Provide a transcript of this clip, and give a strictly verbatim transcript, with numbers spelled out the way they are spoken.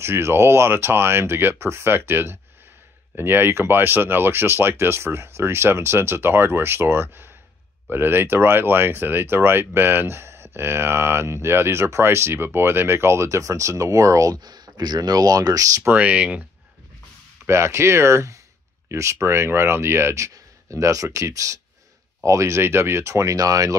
Geez, a whole lot of time to get perfected. And yeah, you can buy something that looks just like this for thirty-seven cents at the hardware store, but it ain't the right length, it ain't the right bend. And yeah, these are pricey, but boy, they make all the difference in the world because you're no longer spraying back here, you're spraying right on the edge. And that's what keeps all these A W twenty-nine